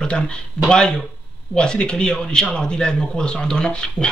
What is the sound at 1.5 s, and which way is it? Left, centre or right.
Speech, left.